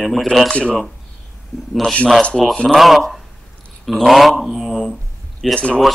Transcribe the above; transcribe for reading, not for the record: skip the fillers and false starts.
Мы гарантируем, начиная с полуфинала, но если вы